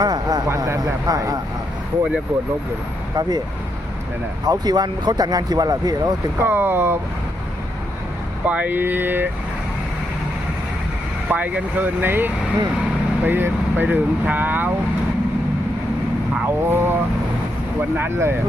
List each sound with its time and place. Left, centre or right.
0.0 s a sound: right
0.4 s speech: right
1.0 s speech: right
3.2 s speech: right
4.4 s speech: right
6.4 s speech: right
8.4 s speech: centre
11.3 s speech: centre
16.6 s speech: right